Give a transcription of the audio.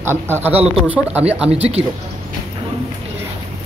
আদালতৰ ওচৰত আমি জিকিলোঁ।